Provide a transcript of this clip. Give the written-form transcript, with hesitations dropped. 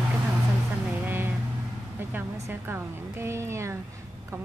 Cái phần xanh xanh này ra, ở trong nó sẽ còn những cái cọng.